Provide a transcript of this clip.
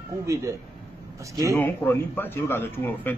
Ko bɛ yen dɛ, parce que Non, n kɔrɔ, ni ba cɛ bɛ k'a kɛ cogo min na, o fɛn.